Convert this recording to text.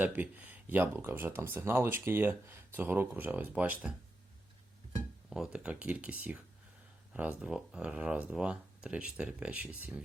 Яблука вже там сигналочки є. Цього року вже ось бачите. Ось така кількість їх. Раз, два, раз, два, три, чотири, п'ять, шість, сім.